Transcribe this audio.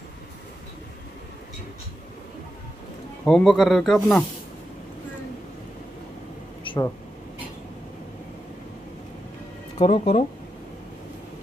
Homework कर रहे हो क्या अपना? अच्छा करो करो।